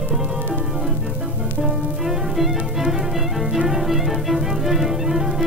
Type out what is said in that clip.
(no speech)